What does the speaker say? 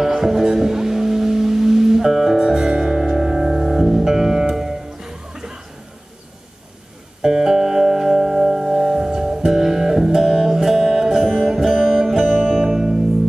(no speech)